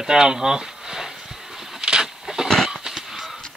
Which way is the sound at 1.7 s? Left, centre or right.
Right.